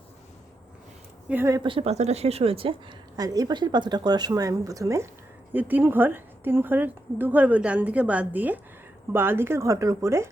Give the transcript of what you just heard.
এভাবে এ পাশের পাতাটা শেষ হয়েছে। আর এই পাশের পাতাটা করার সময় আমি প্রথমে যে তিন ঘর, তিন ঘরের দু ঘর ডান দিকে বাদ দিয়ে বাঁ দিকের ঘরটার উপরে।